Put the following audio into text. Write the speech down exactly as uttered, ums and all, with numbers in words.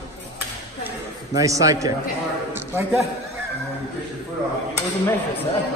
Nice side kick. Like that?